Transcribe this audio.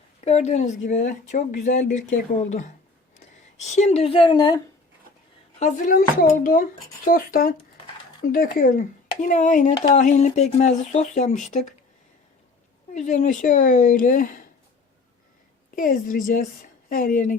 Gördüğünüz gibi çok güzel bir kek oldu. Şimdi üzerine hazırlamış olduğum sostan döküyorum. Yine aynı tahinli pekmezli sos yapmıştık. Üzerine şöyle gezdireceğiz. Her yerine.